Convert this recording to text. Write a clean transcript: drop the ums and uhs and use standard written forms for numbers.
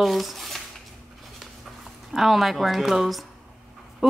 Clothes. I don't like wearing clothes.